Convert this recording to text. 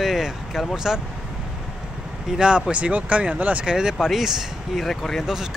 De que almorzar. Y nada, pues sigo caminando las calles de París y recorriendo sus